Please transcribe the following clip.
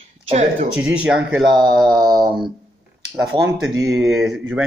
Certo. Ci dici anche la fonte di Juventus.